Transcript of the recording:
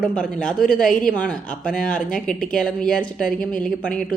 പറഞ്ഞില്ല. അതൊരു ധൈര്യമാണ്. അപ്പനെ അറിഞ്ഞാൽ കെട്ടിക്കാലെന്ന് വിചാരിച്ചിട്ടായിരിക്കും, ഇല്ലെങ്കിൽ പണി കിട്ടും.